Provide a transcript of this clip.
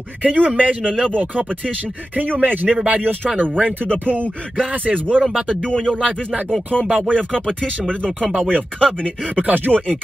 Can you imagine the level of competition? Can you imagine everybody else trying to run to the pool? God says, what I'm about to do in your life is not going to come by way of competition, but it's going to come by way of covenant, because you're in